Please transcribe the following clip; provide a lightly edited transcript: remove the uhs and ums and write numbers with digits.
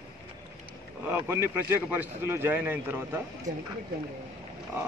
కొన్ని ప్రత్యేక పరిస్థితుల్లో జాయిన్ అయిన తర్వాత.